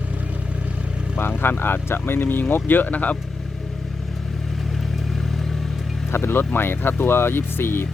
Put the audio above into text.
บางท่านอาจจะไม่ได้มีงบเยอะนะครับ ถ้าเป็นรถใหม่ถ้าตัว 24